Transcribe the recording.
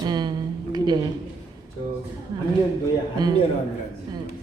그래. 저 안면도의 안면암이라는.